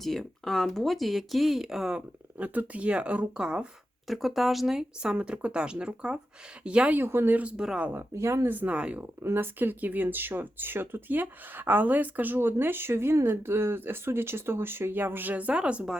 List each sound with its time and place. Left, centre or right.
0.0 s speech: centre
2.0 s speech: right
4.0 s speech: centre
5.1 s speech: right
6.9 s speech: right
7.3 s speech: right
8.1 s speech: right
8.4 s speech: right
8.7 s speech: right
9.2 s speech: right